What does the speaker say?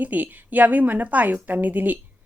माहिती यावेळी मनपा आयुक्तांनी दिली.